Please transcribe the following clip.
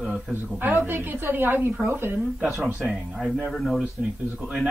physical pain I don't think relief. it's any ibuprofen. That's what I'm saying. I've never noticed any physical, and